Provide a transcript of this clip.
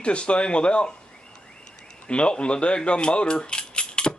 This thing without melting the daggum motor.